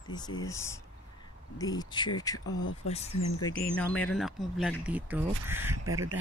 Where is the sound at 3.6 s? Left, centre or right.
Centre.